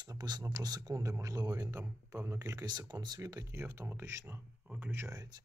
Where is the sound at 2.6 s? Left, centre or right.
Right.